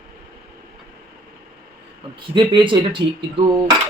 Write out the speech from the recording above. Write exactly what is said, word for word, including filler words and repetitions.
খিদে পেয়েছে এটা ঠিক, কিন্তু।